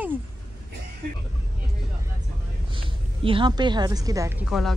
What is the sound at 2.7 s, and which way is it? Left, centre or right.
A woman's voice, centre.